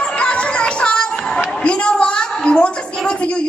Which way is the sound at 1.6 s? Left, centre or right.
Left.